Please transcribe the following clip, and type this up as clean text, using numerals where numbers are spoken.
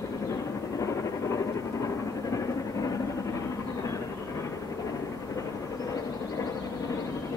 (no speech)